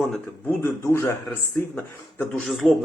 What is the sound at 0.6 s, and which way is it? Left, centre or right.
Speech, left.